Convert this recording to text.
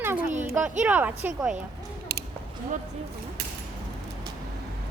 하고 이거 1화 마칠 거예요. 이거 찍을 거냐?